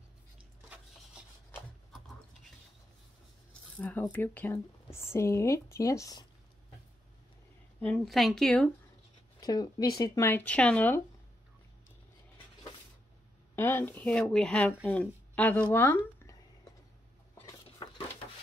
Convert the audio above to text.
I hope you can see it, yes. And thank you to visit my channel. And here we have another one.